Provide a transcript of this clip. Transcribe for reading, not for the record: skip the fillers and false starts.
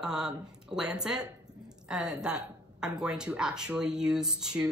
lancet that I'm going to actually use to